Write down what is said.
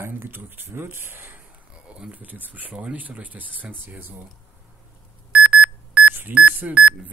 Eingedrückt wird und wird jetzt beschleunigt, dadurch, dass ich das Fenster hier so schließe.